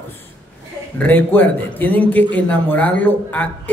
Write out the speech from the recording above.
Recuerde, tienen que enamorarlo a